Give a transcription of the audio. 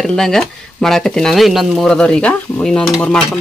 ಇಲ್ದಂಗೆ ಮಾಡಾಕತ್ತೀನಿ ನಾನು. ಇನ್ನೊಂದು 3 ಅದಾವ್ರಿ ಈಗ, ಇನ್ನೊಂದು 3 ಮಾಡ್ಕೊಂಡು.